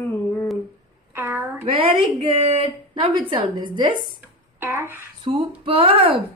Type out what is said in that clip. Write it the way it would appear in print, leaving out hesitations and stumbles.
L. Very good. Now which sound is this? F. Superb.